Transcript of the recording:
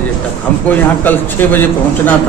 बजे तक। हमको यहाँ कल 6 बजे पहुँचना था।